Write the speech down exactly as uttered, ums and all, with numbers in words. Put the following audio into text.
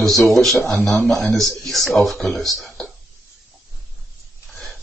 Illusorische Annahme eines Ichs aufgelöst hat.